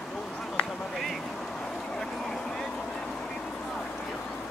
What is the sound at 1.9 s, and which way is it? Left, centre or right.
Vehicle, centre.